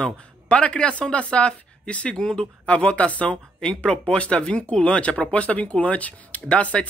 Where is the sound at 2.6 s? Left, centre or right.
Left.